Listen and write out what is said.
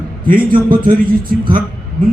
개인정보 처리 지침 각.